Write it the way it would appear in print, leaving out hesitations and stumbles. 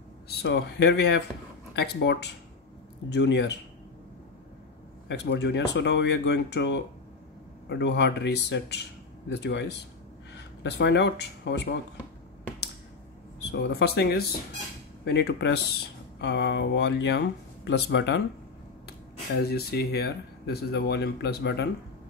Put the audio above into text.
So here we have Xbot Junior. So now we are going to do hard reset this device. Let's find out how it works. So the first thing is we need to press volume plus button. As you see here, this is the volume plus button.